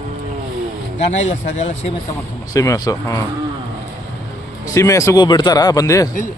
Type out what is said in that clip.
ದನ ಇಲ್ಲ ಸರ್, ಎಲ್ಲ ಸೀಮೆ ಮಾಡ್ಕೊಂಡು. ಸೀಮೆ ಹಸು. ಹಾಂ, ಸೀಮೆ ಹಸುಗೂ ಬಿಡ್ತಾರಾ ಬಂದು? ಇಲ್ಲ.